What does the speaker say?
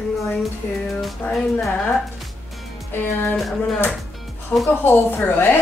I'm going to find that and I'm gonna poke a hole through it.